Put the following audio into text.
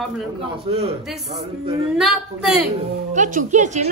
This is nothing. Koj tsum kiag tsis.